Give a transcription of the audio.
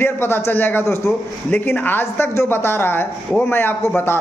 पता चल जाएगा दोस्तों। लेकिन आज तक जो बता रहा है वो मैं आपको बता।